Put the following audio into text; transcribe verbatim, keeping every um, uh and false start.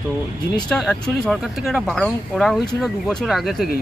তো জিনিসটা অ্যাকচুয়ালি সরকার থেকে এটা বারণ করা হয়েছিল দু বছর আগে থেকেই।